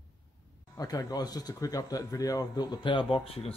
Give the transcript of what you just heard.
Okay guys, just a quick update video. I've built the power box. You can